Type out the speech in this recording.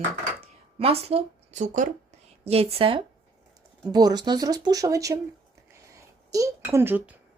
Масло, цукор, яйце, борошно з розпушувачем і кунжут.